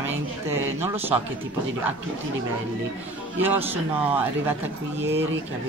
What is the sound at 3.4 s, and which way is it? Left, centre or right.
A man's voice, centre.